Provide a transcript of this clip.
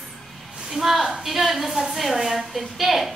今いろいろな撮影をやってきて。